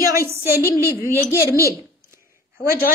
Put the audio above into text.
I tessalim les vues-agi ar 1000. Ḥwaǧeɣ